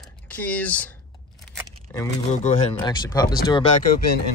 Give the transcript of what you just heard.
Keys. And we will go ahead and actually pop this door back open and